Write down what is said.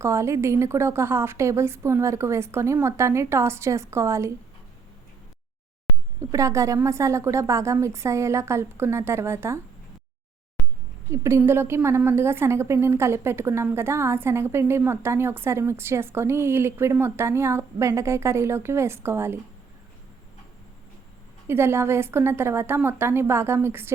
దీన్ని కూడా ఒక half table spoon వరకు వేసుకొని మొత్తాన్ని టాస్ చేసుకోవాలి. ఇప్పుడు ఆ గరం మసాలా కూడా బాగా మిక్స్ అయ్యేలా కలుపుకున్న తర్వాత ఇప్పుడు ఇందులోకి మనం ముందుగా శనగపిండిని కలిపి పెట్టుకున్నాం కదా, ఆ శనగపిండి మొత్తాన్ని ఒకసారి మిక్స్ చేసుకొని ఈ లిక్విడ్ మొత్తాన్ని ఆ బెండకాయ కర్రీలోకి వేసుకోవాలి. ఇది అలా వేసుకున్న తర్వాత మొత్తాన్ని బాగా మిక్స్.